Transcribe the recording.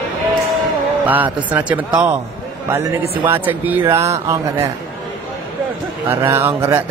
បាទទស្សនាជាបន្តបាទលើនេះគឺសេវាចេញពីរ៉ាអង្គរៈរ៉ាអង្គរៈ។